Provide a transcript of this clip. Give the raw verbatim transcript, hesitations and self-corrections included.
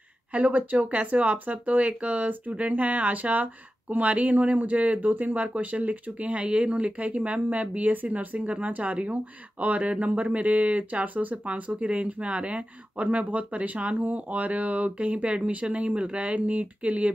Hello बच्चों, कैसे हो आप सब। तो एक स्टूडेंट हैं आशा कुमारी, इन्होंने मुझे दो तीन बार क्वेश्चन लिख चुके हैं। ये इन्होंने लिखा है कि मैम मैं बीएससी नर्सिंग करना चाह रही हूँ और नंबर मेरे चार सौ से पाँच सौ की रेंज में आ रहे हैं और मैं बहुत परेशान हूँ और कहीं पे एडमिशन नहीं मिल रहा है नीट के लिए।